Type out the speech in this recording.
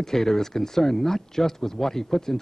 Educator is concerned not just with what he puts into